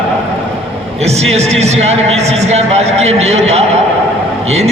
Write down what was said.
SC ఎస్టీస్ కానీ BCs కానీ రాజకీయం చేయొద్దా? ఏంది?